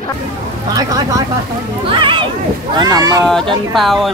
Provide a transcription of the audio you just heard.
Nó nằm trên phao.